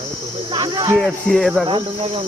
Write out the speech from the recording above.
KFC यताको।